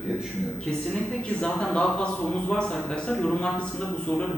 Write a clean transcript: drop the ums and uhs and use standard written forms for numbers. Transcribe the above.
Diye düşünüyorum. Kesinlikle ki zaten daha fazla sorunuz varsa arkadaşlar, yorumlar kısmında bu soruları